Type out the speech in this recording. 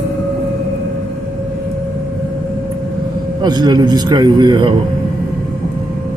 Patrz, ile ludzi z kraju wyjechało.